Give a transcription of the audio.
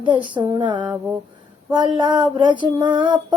સુણાવો. વાલા વ્રજમાં.